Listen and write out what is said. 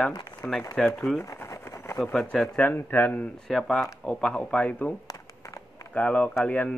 Snack jadul, sobat jajan, dan siapa opah-opah itu. Kalau kalian